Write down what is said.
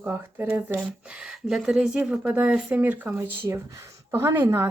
Терези. Для Терезів випадає семірка мечів. Поганий настрій.